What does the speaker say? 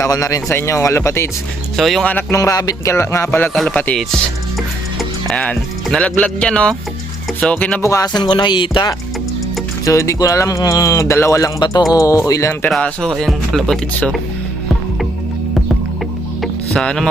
Ako na rin sa inyo, kalapatids. So yung anak ng rabbit nga pala, kalapatids. Ayan, nalaglag dyan, oh. So kinabukasan ko nakita. So di ko na alam kung dalawa lang ba to o ilang piraso. Ayan, kalapatids, oh. Sana.